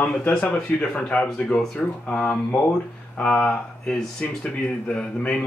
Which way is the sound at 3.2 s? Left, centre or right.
Centre.